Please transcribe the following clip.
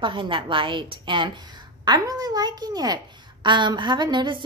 Behind that light, and I'm really liking it. I haven't noticed